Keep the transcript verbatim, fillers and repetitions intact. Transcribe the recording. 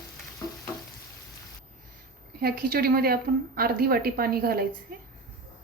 ह्या खिचडीमध्ये आपण अर्धी वाटी पाणी घालायचे.